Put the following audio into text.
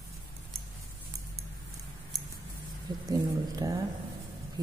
फिर 3 उल्टा।